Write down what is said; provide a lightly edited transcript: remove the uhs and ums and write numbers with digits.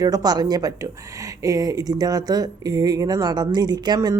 പറഞ്ഞേ പറ്റൂ. ഇതിന്റെ അകത്ത് ഇങ്ങനെ നടന്നിരിക്കാമെന്ന്.